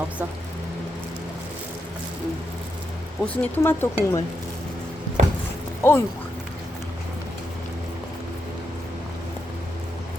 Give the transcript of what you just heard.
없어. 오순이 토마토 국물. 어휴.